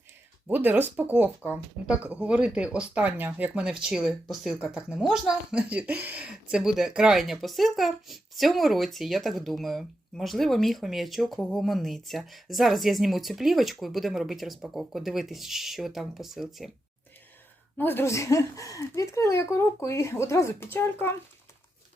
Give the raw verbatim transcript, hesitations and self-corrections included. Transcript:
Буде розпаковка. Ну, так говорити остання, як мене вчили, посилка, так не можна. Це буде крайня посилка в цьому році, я так думаю. Можливо, мій хом'ячок угомониться. Зараз я зніму цю плівочку і будемо робити розпаковку. Дивитись, що там в посилці. Ну, ось, друзі, відкрила я коробку і одразу печалька.